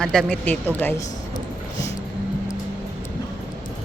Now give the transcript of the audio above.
Damit dito, guys.